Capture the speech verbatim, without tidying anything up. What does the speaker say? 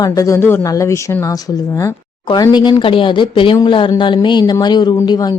பண்ணுறது வந்து ஒரு நல்ல விஷயம் நான் சொல்லுவேன். குழந்தைங்கன்னு கிடையாது, பெரியவங்களா இருந்தாலுமே இந்த மாதிரி ஒரு உண்டி வாங்கி.